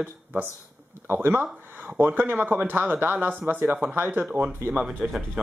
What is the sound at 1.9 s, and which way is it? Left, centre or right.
Speech, right.